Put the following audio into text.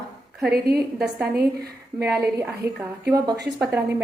खरेदी दस्ताने मिळालेली आहे का किंवा बक्षीसपत्राने.